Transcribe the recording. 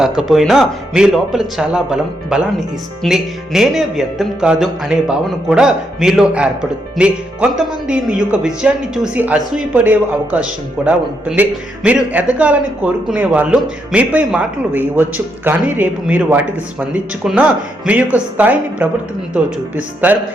కాకపోయినా మీ లోపల చాలా బలాన్ని ఇస్తుంది. నేనే వ్యర్థం కాదు అనే భావన కూడా మీలో ఏర్పడుతుంది. కొంతమంది మీ యొక్క విజయాన్ని చూసి అసూయపడే అవకాశం కూడా ఉంటుంది. మీరు ఎదగాలని కోరుకునే వాళ్ళు మీపై మాటలు వేయవచ్చు, కానీ రేపు మీరు వాటికి స్పందించుకున్నా మీ యొక్క స్థాయిని ప్రవర్తనతో చూపిస్తారు.